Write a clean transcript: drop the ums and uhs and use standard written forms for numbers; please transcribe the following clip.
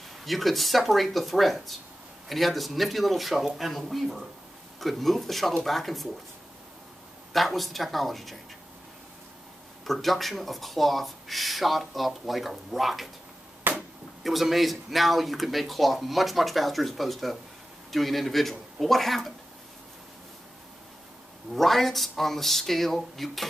You could separate the threads, and you had this nifty little shuttle, and the weaver could move the shuttle back and forth. That was the technology change. Production of cloth shot up like a rocket. It was amazing. Now you could make cloth much, much faster as opposed to doing it individually. Well, what happened? Riots on the scale you